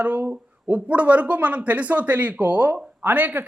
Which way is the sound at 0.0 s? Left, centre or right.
Right.